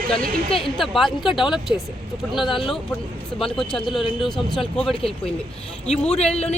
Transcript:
కానీ ఇంకా ఇంత బాగా ఇంకా డెవలప్ చేసి ఇప్పుడున్న దానిలో ఇప్పుడు మనకు వచ్చి అందులో 2 సంవత్సరాలు కోవిడ్కి వెళ్ళిపోయింది. ఈ 3 ఏళ్ళలోనే.